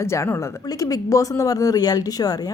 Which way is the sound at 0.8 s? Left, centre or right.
Left.